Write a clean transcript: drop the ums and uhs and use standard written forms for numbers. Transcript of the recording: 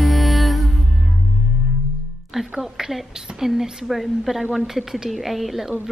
I've got clips in this room, but I wanted to do a little